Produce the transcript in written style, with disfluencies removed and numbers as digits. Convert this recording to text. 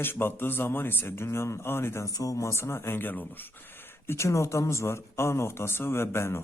Güneş battığı zaman ise dünyanın aniden soğumasına engel olur. İki noktamız var. A noktası ve B noktası.